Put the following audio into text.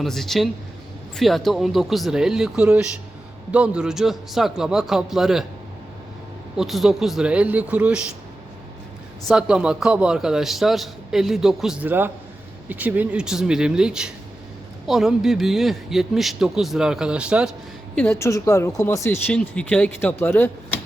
İçin fiyatı 19 lira 50 kuruş. Dondurucu saklama kapları 39 lira 50 kuruş. Saklama kabı arkadaşlar 59 lira, 2300 milimlik. Onun bir büyüğü 79 lira arkadaşlar. Yine çocukların okuması için hikaye kitapları.